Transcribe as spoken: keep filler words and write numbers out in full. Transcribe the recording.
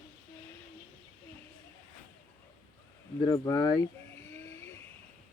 દ્રભાઈ.